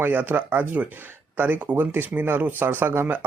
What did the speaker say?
યાત્રા આજરોજ તારીખ 29મીના રોજ સારસા ગામે.